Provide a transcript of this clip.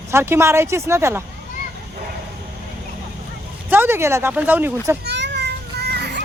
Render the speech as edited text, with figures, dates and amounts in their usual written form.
सारखी मारायचीच ना त्याला. जाऊ दे, गेला तर आपण जाऊ निघून, चल.